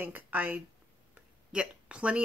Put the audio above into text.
Think I get plenty.